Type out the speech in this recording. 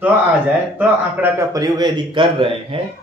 त आ जाए, त आंकड़ा का प्रयोग यदि कर रहे हैं।